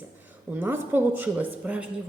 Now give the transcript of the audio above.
У нас вийшло справжній.